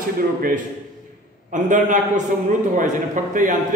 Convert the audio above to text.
છિદ્રો કહીશ. અંદરના કોષો મૃત હોય છે અને ફક્ત યાંત્રિક.